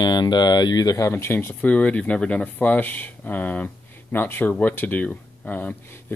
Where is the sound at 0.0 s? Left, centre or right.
Left.